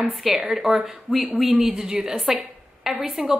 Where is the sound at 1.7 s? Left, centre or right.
Centre.